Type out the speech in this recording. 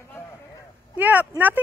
Yep, nothing.